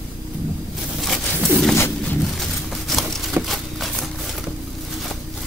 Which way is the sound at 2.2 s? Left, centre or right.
Centre.